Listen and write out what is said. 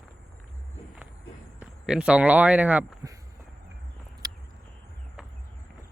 เป็น200นะครับ